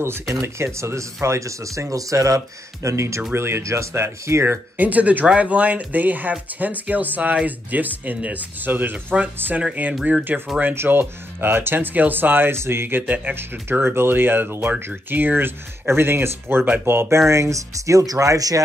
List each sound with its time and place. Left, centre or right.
0.3 s speech: right
3.3 s speech: right
3.6 s speech: right
4.7 s speech: right
10.7 s speech: right
12.5 s speech: right
13.0 s speech: right
17.3 s speech: right